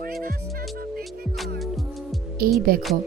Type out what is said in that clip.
এই দেখো।